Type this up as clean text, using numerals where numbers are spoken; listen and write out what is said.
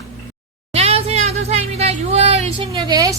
안녕하세요, 아도사입니다. 6월 26일.